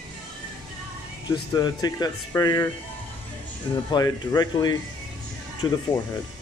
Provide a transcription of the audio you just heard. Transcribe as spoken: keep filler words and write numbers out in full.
Just uh, take that sprayer and apply it directly to the forehead.